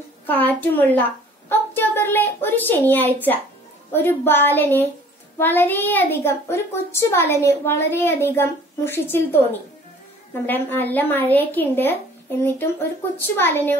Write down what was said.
കാറ്റുമുള്ള ഒക്ടോബറിലെ ഒരു ശനിയാഴ്ച ഒരു കൊച്ചു ബാലന് വളരെയധികം മുഷിച്ചിൽ തോന്നി. നമ്മുടെ നല്ല മഴയൊക്കെ ഉണ്ട്, എന്നിട്ടും ഒരു കൊച്ചു ബാലന്.